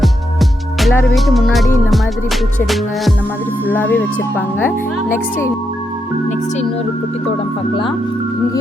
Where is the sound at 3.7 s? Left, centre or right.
Centre.